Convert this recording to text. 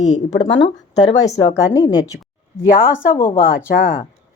ఇప్పుడు మనం తరువాయి శ్లోకాన్ని నేర్చుకో. వ్యాస ఉవాచ.